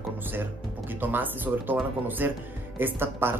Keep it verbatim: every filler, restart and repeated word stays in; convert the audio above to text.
Conocer un poquito más y sobre todo van a conocer esta parte.